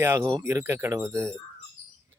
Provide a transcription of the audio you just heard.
ஆகவும் இருக்க கடவது.